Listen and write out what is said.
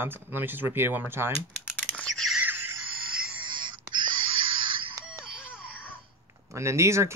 Let me just repeat it one more time. And then these are